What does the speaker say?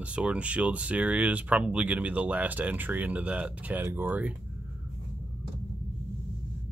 The Sword and Shield series, probably going to be the last entry into that category.